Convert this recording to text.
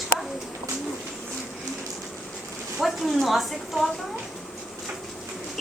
Потім носик топимо.